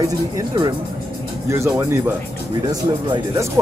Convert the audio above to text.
In the interim, here's our neighbor. We just live right there. Let's go.